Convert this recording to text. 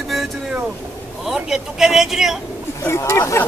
बेच रहे हो? और के तू के बेच रहे हो?